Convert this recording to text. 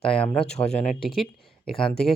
তাই আমরা ছজনের টিকিট এখান থেকে।